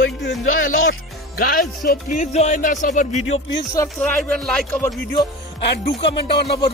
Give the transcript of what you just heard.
Going to enjoy a lot, guys. So please join us our video. Please subscribe and like our video and do comment on our.